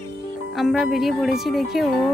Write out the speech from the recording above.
আমরা বেরিয়ে পড়েছি দেখে ও।